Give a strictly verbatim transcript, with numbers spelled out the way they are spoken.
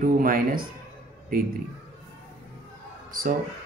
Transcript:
Two minus T three. So.